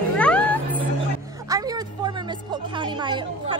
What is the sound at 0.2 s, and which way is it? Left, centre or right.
Cat, centre.